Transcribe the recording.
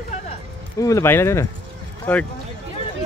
ऊ भाइलाई देऊ न।